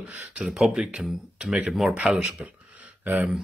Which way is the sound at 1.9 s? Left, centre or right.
Right.